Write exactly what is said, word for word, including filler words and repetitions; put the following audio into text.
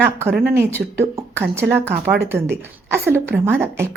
నా కరుణ నీ చుట్టూ ఒక కంచెలా కాపాడుతుంది. అసలు ప్రమాదం.